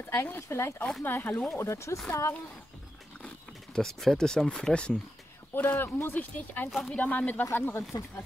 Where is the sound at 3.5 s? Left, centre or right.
Centre; by 4.9 s left.